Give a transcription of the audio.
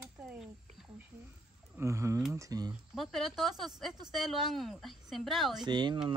Sí. Vos, pero todos esto ustedes lo han sembrado. Sí, no.